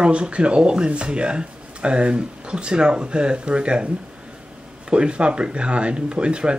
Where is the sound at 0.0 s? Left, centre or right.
Right.